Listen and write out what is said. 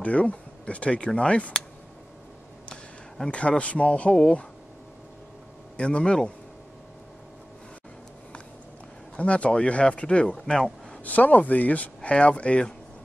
Do is take your knife and cut a small hole in the middle. And that's all you have to do. Now, some of these have a